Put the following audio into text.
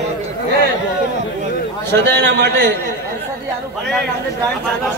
સદાયના માટે.